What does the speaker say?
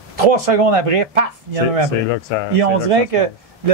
3 secondes après, paf, il y en a un après. C'est là que ça Et on dirait que